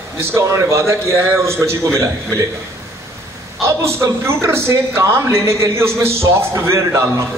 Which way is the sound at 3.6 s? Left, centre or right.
Right.